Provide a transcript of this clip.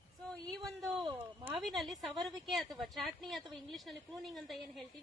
So ಈ ಒಂದು ಮಾವಿನಲ್ಲಿ ಸವರುವಿಕೆ ಅಥವಾ ಚಾಟ್ನಿ ಅಥವಾ ಇಂಗ್ಲಿಷ್ ನಲ್ಲಿ ಪ್ರೂನಿಂಗ್ ಅಂತ ಏನ್ ಹೇಳ್ತೀವಿ.